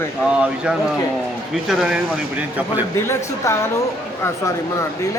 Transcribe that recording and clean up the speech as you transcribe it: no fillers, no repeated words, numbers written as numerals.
ఆ విషయాన్ని మనం ఫ్యూచర్ అనేది మనం ఇప్పుడు ఏం చెప్పలేము. డిలక్స్ తాను, సారీ, మన.